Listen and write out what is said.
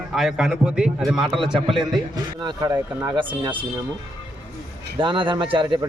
ఆ యొక్క అనుభూతి అది మాటల్లో చెప్పలేంది. అక్కడ యొక్క నాగా సన్యాసులు మేము దాన ధర్మ చారిటబుల్.